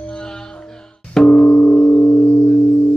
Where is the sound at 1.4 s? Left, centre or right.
Left.